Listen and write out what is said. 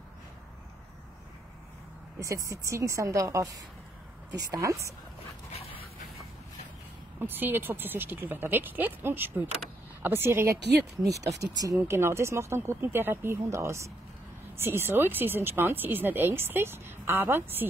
Ihr seht, die Ziegen sind da auf Distanz. Und sie, jetzt hat sie sich ein Stück weiter weggelegt und spült. Aber sie reagiert nicht auf die Ziegen. Und genau das macht einen guten Therapiehund aus. Sie ist ruhig, sie ist entspannt, sie ist nicht ängstlich, aber sie